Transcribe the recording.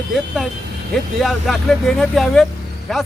देत नाहीत. हे दाखले देण्यात यावेत. ह्या.